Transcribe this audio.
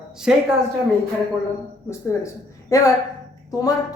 সেই কাজটা আমি এইখানে করলাম, বুঝতে পেরেছো? এবার তোমার।